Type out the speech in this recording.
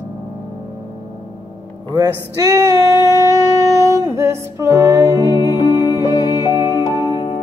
Rest in this place.